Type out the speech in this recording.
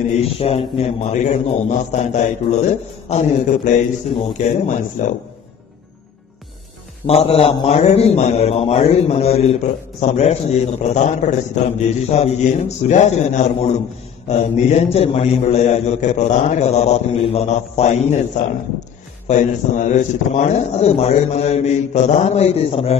ഏഷ്യാനെറ്റിനെ മറികടന്ന് ഒന്നാം സ്ഥാനത്തായിട്ടുള്ളത്. അത് നിങ്ങൾക്ക് പ്ലേലിസ്റ്റ് നോക്കിയാലും മനസ്സിലാവും. മാത്രമല്ല മഴവിൽ മനോരമയിൽ സംപ്രേഷണം ചെയ്യുന്ന പ്രധാനപ്പെട്ട ചിത്രം രജിഷ വിജയനും സുരാജ് വെഞ്ഞാറമൂടും നിരഞ്ജൻ മണിയൻപിള്ള രാജുവൊക്കെ പ്രധാന കഥാപാത്രങ്ങളിൽ വന്ന ഫൈനൽസ് ആണ്. ഫൈനൽസ് നല്ലൊരു ചിത്രമാണ്. അത് മഴവിൽ മനോരമയിൽ പ്രധാനമായിട്ട് സംപ്രേഷണം.